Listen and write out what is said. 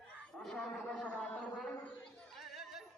উৎসাহ প্রকাশনা করবে।